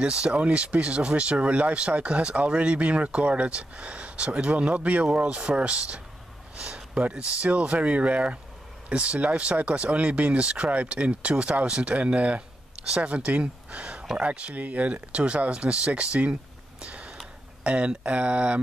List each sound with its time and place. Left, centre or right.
0.0 s speech: right
16.8 s a sound: right
17.6 s speech: right